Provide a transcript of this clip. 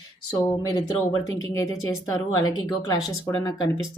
So మీరిద్దరు over thinking అయితే చేస్తారు. అలాగే ఇగో క్లాషెస్ కూడా నాకు కనిపిస్తున్నాయి.